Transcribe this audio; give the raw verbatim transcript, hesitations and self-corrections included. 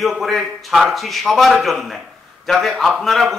করে ছাড়ছি সবার জন্যে, যাতে আপনারা।